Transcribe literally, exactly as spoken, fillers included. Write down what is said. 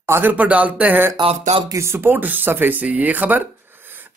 आखिर पर डालते हैं आफ्ताब की सपोर्ट सफे से ये खबर।